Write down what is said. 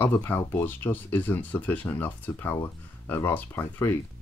Other power boards just isn't sufficient enough to power a Raspberry Pi 3.